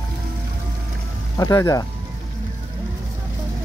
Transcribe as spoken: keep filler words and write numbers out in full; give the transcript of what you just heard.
Ada aja.